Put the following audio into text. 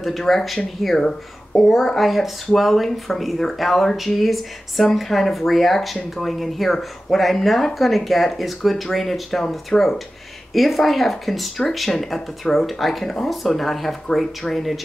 The direction here, or I have swelling from either allergies, some kind of reaction going in here. What I'm not going to get is good drainage down the throat. If I have constriction at the throat, I can also not have great drainage.